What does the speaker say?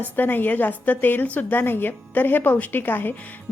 जास्त नाही आहे, जास्त तेलसुद्धा नाही आहे, तर हे पौष्टिक आहे.